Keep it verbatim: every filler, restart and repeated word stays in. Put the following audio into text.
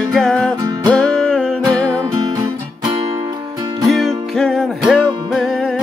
Got burning, you can help me.